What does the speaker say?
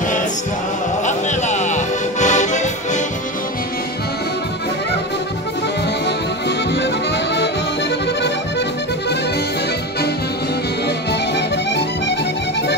Kapela!